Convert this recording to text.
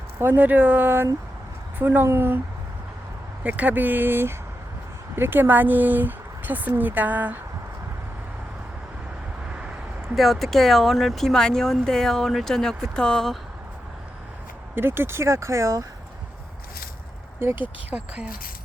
오늘은 분홍 백합이 이렇게 많이 폈습니다. 근데 어떡해요. 오늘 비 많이 온대요. 오늘 저녁부터. 이렇게 키가 커요. 이렇게 키가 커요.